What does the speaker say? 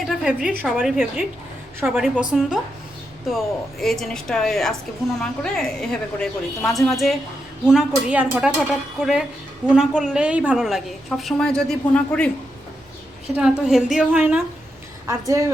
এটা ফেভারিট, সবারই ফেভারিট, সবারই পছন্দ। তো এই জিনিসটা আজকে ভুনা না করে এভাবে করে করি। তো মাঝে মাঝে ভুনা করি, আর হঠাৎ হঠাৎ করে ভুনা করলেই ভালো লাগে। সব সময় যদি ভুনা করি সেটা তো হেলদিও হয় না, আর যে